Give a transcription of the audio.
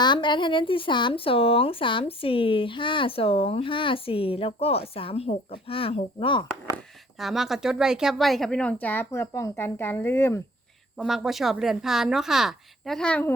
แอดให้เน้นที่ 3 2 3 4 5 2 5 4 แล้วก็ 3 6 กับ 5 6 เนาะ ถามมากก็จดไว้แคปไว้ค่ะพี่น้องจ้าเพื่อป้องกันการลืม บ่มักบ่ชอบเลื่อนผ่านเนาะค่ะแนวทาง